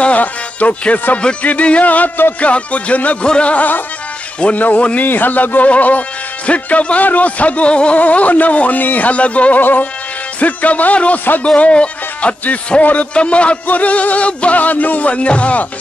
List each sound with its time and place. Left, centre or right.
0.0 s speech: left
1.4 s music: left
4.6 s a man's voice: left
7.1 s music: left
8.0 s music: left
9.6 s a man's voice: left
10.4 s music: left
11.4 s a man's voice: left
13.7 s music: left